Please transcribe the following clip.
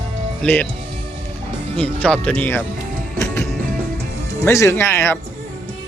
เลด นี่ชอบตัวนี้ครับ ไม่สึกง่ายครับ